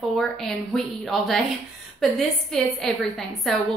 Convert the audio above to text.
4 and we eat all day, but this fits everything. So we'll